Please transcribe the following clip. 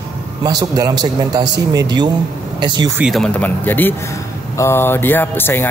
Masuk dalam segmentasi medium SUV teman-teman. Jadi dia saingannya.